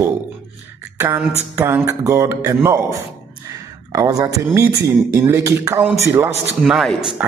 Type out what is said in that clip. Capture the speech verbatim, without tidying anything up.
Can't thank God enough. I was at a meeting in Lekki County last night.